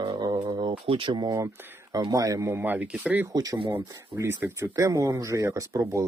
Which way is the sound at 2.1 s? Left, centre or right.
Right.